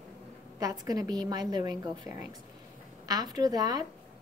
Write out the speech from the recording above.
That's going to be my laryngopharynx. After that,